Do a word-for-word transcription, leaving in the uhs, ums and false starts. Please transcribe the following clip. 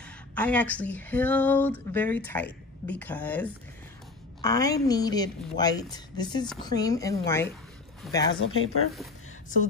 I actually held very tight because I needed white. This is cream and white Bazzill paper. So